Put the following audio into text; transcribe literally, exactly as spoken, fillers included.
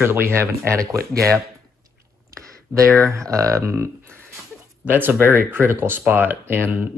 That we have an adequate gap there. Um, that's a very critical spot, and